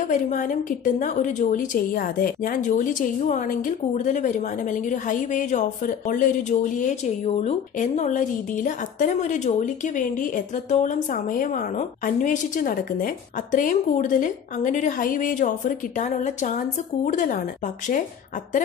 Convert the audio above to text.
വരുമാനം കിട്ടുന്ന ഒരു ജോലി ചെയ്യാതെ ഞാൻ ജോലി ചെയ്യുവാണെങ്കിൽ കൂടുതൽ വരുമാനം അല്ലെങ്കിൽ ഒരു high wage offer ഉള്ള ഒരു ജോലിയേ ചെയ്യുള്ളൂ എന്നുള്ള രീതിയിൽ അത്തരം ഒരു ജോലിക്ക് വേണ്ടി എത്രത്തോളം സമയമാണോ അന്വേഷിച്ച് നടക്കുന്നത്, അത്രയും കൂടുതൽ അങ്ങനെ ഒരു high wage offer കിട്ടാനുള്ള ചാൻസ് കൂടുതലാണ്. പക്ഷേ അത്തരം